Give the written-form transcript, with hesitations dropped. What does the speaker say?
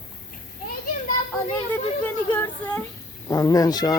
Annem de bir beni görse. Annen şu an.